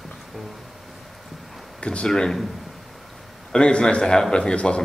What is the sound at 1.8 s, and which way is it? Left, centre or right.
Speech, left.